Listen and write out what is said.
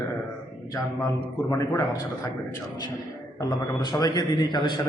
জানমাল কুরবানি করে আমার সাথে থাকবেন ইনশাআল্লাহ। আল্লাহ পাক আমাদের সবাইকে দিনই কাজের সাথে।